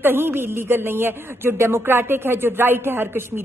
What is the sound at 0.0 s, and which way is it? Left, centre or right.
Speech, right.